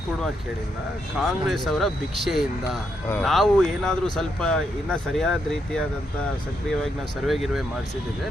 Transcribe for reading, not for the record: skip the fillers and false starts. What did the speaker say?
ಪೂರ್ಣವಾಗಿ ಕೇಳಿಲ್ಲ. ಕಾಂಗ್ರೆಸ್ ಅವರ ಭಿಕ್ಷೆಯಿಂದ ನಾವು ಏನಾದರೂ ಸ್ವಲ್ಪ ಇನ್ನ ಸರಿಯಾದ ರೀತಿಯಾದಂಥ ಸಕ್ರಿಯವಾಗಿ ನಾವು ಸರ್ವೆ ಗಿರ್ವೆ ಮಾಡಿಸಿದ್ರೆ.